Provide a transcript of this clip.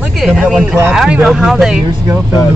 Look at, I mean, I don't even know how they years ago.